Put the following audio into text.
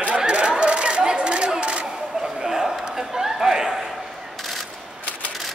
갑니다. 하이.